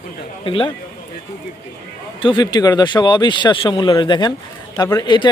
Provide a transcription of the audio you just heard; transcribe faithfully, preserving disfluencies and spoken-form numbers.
এগুলা two fifty করে দর্শক, অবিশ্বাস্য মূল্য রয়েছে দেখেন। তারপরে এটা।